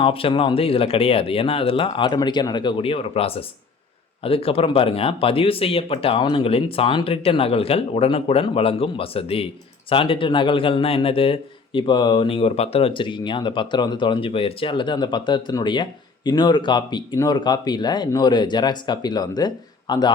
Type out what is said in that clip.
ஆப்ஷன்லாம் வந்து இதில் கிடையாது. ஏன்னா அதெல்லாம் ஆட்டோமேட்டிக்காக நடக்கக்கூடிய ஒரு ப்ராசஸ். அதுக்கப்புறம் பாருங்கள், பதிவு செய்யப்பட்ட ஆவணங்களின் சான்றிட்ட நகல்கள் உடனுக்குடன் வழங்கும் வசதி. சான்றிட்ட நகல்கள்னால் என்னது? இப்போ நீங்கள் ஒரு பத்திரம் வச்சுருக்கீங்க, அந்த பத்திரம் வந்து தொலைஞ்சு போயிடுச்சு, அல்லது அந்த பத்திரத்தினுடைய இன்னொரு காப்பியில், இன்னொரு ஜெராக்ஸ் காப்பியில் வந்து அந்த